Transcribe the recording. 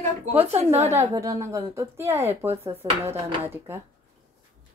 버섯 넣으라 그러는 거는 또띠아에 버섯을 넣으라 말이가.